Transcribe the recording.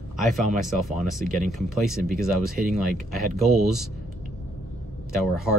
I found myself honestly getting complacent because I was hitting, like, I had goals that were hard.